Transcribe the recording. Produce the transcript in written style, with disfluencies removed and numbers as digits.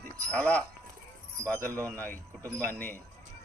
చాలా బాధల్లో ఉన్న ఈ కుటుంబాన్ని.